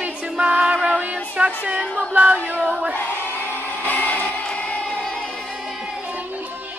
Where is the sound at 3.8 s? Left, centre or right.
Left.